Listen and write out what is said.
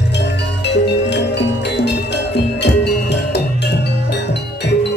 (no speech)